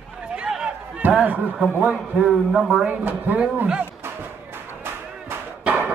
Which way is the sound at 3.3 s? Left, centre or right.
Right.